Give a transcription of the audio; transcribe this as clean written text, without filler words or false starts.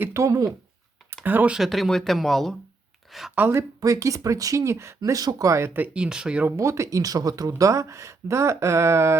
І тому гроші отримуєте мало, але по якійсь причині не шукаєте іншої роботи, іншого труда, да.